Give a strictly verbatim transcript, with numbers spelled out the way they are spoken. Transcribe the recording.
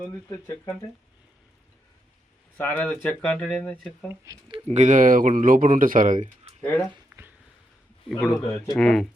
చెక్క అంటే సార్, అది చెక్క అంటే ఏంది చెక్క? గిద ఒకటి లోపల ఉంటుంది సార్ అది. ఏడా? ఇప్పుడు చెక్క? ఉమ్.